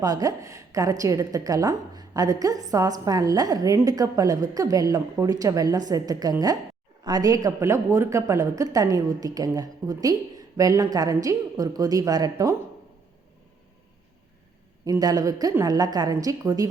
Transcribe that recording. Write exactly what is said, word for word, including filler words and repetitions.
பாகை கரைச்சி எடுத்துக்கலாம். அதுக்கு சாஸ்பேனில் ரெண்டு கப் அளவுக்கு வெல்லம், பொடிச்ச வெல்லம் சேர்த்துக்கங்க. அதே கப்பில் ஒரு கப் அளவுக்கு தண்ணீர் ஊற்றிக்கங்க. ஊற்றி வெல்லம் கரைஞ்சி ஒரு கொதி வரட்டும். இந்த அளவுக்கு நல்லா கரைஞ்சி கொதி.